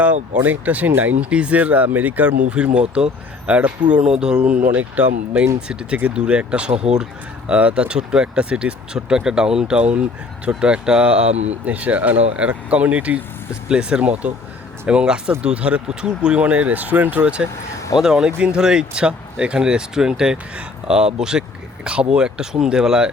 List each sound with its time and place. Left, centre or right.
0.3 s speech: right
5.5 s speech: centre; by 17.2 s right
17.9 s speech: centre